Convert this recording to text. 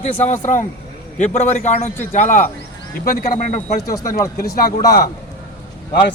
ప్రతి సంవత్సరం ఫిబ్రవరి కాడ నుంచి చాలా ఇబ్బందికరమైన పరిస్థితి వస్తుందని వాళ్ళకి తెలిసినా కూడా వాళ్ళ.